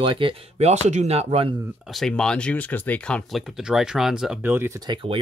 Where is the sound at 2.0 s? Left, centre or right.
Centre.